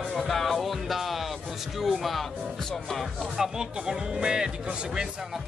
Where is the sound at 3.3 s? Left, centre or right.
Centre.